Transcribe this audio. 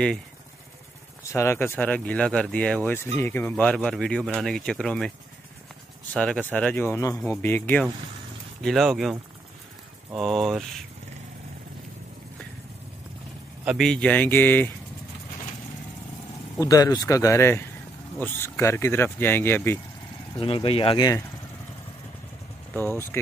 ये सारा का सारा गीला कर दिया है वो, इसलिए कि मैं बार बार वीडियो बनाने के चक्करों में सारा का सारा जो है ना वो भीग गया हूँ, गीला हो गया हूँ। और अभी जाएंगे उधर, उसका घर है, उस घर की तरफ जाएंगे। अभी अजमल भाई आ गए हैं तो उसके।